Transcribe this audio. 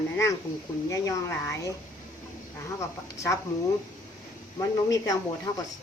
แม่นางขุนๆอย่ายองหลาย แล้วเฮาก็สับหมู มันบ่มีเครื่องบดเฮาก็